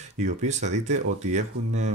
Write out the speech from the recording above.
οι οποίες θα δείτε ότι έχουν.